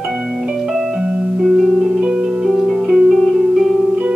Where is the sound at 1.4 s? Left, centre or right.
Centre.